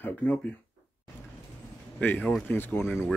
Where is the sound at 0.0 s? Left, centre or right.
Left.